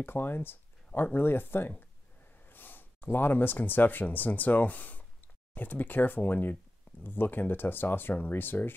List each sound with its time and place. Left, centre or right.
0.0 s speech: left